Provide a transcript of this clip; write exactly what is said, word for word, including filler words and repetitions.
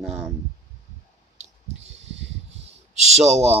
Um, so, um.